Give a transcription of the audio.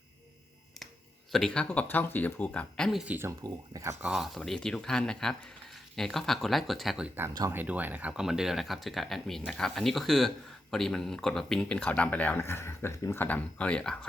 สวัสดีครับพบกับช่องสีชมพูกับแอดมินสีชมพูนะครับก็สวัสดีที่ทุกท่านนะครับ ยังไงก็ฝากกดไลค์กดแชร์กดติดตามช่องให้ด้วยนะครับ ก็เหมือนเดิมนะครับเจอกับแอดมินนะครับ อันนี้ก็คือพอดีมันกดมาปริ้นเป็นขาวดำไปแล้วนะครับปริ้นขาวดำก็เลยอ่ะ